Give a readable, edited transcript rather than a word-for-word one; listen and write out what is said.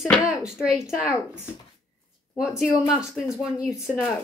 To know, straight out. What do your masculines want you to know?